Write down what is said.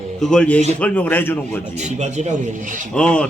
그걸 얘기 설명을 해주는 거지. 지바지라고 했네. 어.